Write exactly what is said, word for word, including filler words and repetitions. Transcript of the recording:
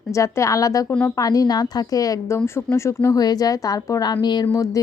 যাতে আলাদা কোনো পানি না থাকে, একদম শুকনো শুকনো হয়ে যায়। তারপর আমি এর মধ্যে।